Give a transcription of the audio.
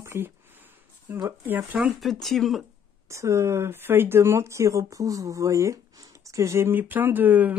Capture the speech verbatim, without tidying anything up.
Il y a plein de petites feuilles de menthe qui repoussent, vous voyez. Parce que j'ai mis plein de...